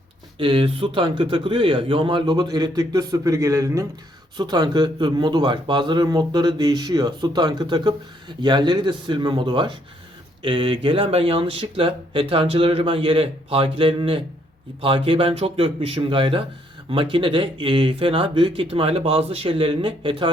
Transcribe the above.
Su tankı takılıyor ya, normal robot elektrikli süpürgelerinin su tankı modu var. Bazıları modları değişiyor. Su tankı takıp yerleri de silme modu var. Gelen ben yanlışlıkla hetancıları ben yere parkeyi ben çok dökmüşüm gayda. Makine de fena, büyük ihtimalle bazı şeylerini.